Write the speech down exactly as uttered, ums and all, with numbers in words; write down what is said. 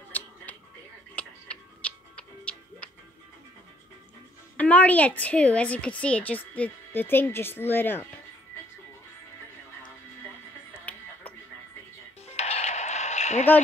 I'm already at two. As you can see, it just the, the thing just lit up. Here we go.